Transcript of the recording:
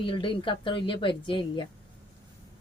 Field എനിക്ക് അത്ര വലിയ പരിചയമില്ല.